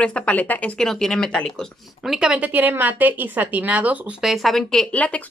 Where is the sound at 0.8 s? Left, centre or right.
Centre.